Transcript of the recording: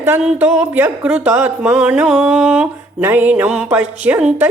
यतन्तोऽप्यकृतात्मानो नैनं पश्यन्त।